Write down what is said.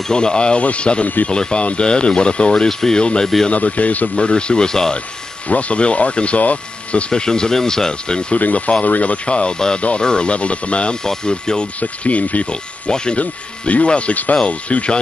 Algona, Iowa, 7 people are found dead in what authorities feel may be another case of murder-suicide. Russellville, Arkansas, suspicions of incest, including the fathering of a child by a daughter, are leveled at the man thought to have killed 16 people. Washington, the U.S. expels 2 Chinese.